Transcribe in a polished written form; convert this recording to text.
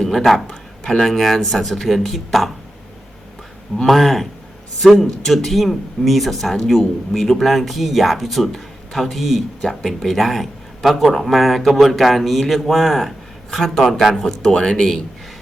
งระดับพลังงานสั่นสะเทือนที่ต่ำมาก ซึ่งจุดที่มีสสารอยู่มีรูปร่างที่หยาบที่สุดเท่าที่จะเป็นไปได้ ปรากฏออกมากระบวนการนี้เรียกว่าขั้นตอนการหดตัวนั่นเอง